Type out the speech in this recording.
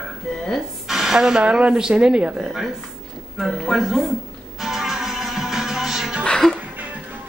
This. I don't know. I don't understand any of it. This. Poison.